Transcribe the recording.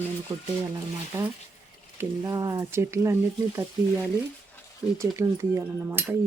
కొట్టేయాలన్నమాట. కింద చెట్లన్నిటినీ తప్పియాలి, ఈ చెట్లను తీయాలన్నమాట.